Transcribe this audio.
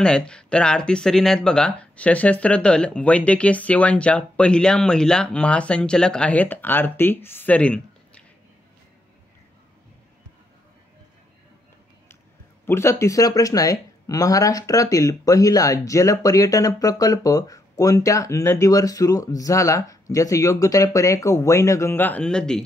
आहेत? तर आरती सरीन आहेत बघा, सशस्त्र दल वैद्यकीय सेवांच्या पहिल्या महिला महासंचालक आहेत आरती सरीन. पुढचा तिसरा प्रश्न आहे, महाराष्ट्रातील पहिला जलपर्यटन प्रकल्प कोणत्या नदीवर सुरू झाला? ज्याचं योग्य उत्तर आहे पर्याय वैनगंगा नदी.